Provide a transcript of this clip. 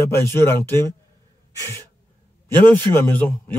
Pas, je suis rentré. J'ai même fui ma maison. Je